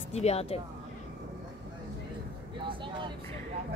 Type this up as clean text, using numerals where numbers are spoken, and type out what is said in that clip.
Девятый.